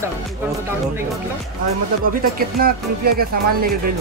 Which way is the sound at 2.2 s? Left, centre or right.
Right.